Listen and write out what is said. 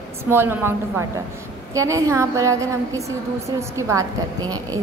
Small amount of water. कह रहे हैं यहाँ पर अगर हम किसी दूसरे उसकी बात करते हैं।